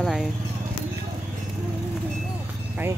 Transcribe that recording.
อะไร ไป